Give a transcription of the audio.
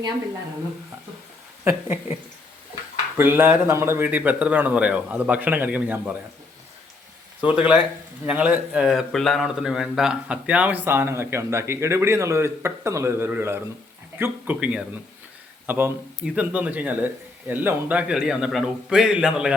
ഞാൻ പിള്ളേരാണോ? പിള്ളേർ നമ്മുടെ വീട്ടിൽ ഇപ്പോൾ എത്ര പേരുണ്ടെന്ന് പറയാമോ? അത് ഭക്ഷണം കഴിക്കുമ്പോൾ ഞാൻ പറയാം. സുഹൃത്തുക്കളെ, ഞങ്ങൾ പിള്ളേരോണത്തിന് വേണ്ട അത്യാവശ്യ സാധനങ്ങളൊക്കെ ഉണ്ടാക്കി എടുപിടി എന്നുള്ളൊരു പെട്ടെന്നുള്ളൊരു പരിപാടികളായിരുന്നു. ക്വിക്ക് കുക്കിംഗ് ആയിരുന്നു. അപ്പം ഇതെന്താണെന്ന് വെച്ച് കഴിഞ്ഞാൽ എല്ലാം ഉണ്ടാക്കി റെഡി വന്നപ്പോഴാണ് ഉപ്പേരില്ല എന്നുള്ള.